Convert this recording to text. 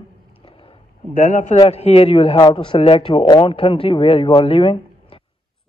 Then after that, here you will have to select your own country where you are living.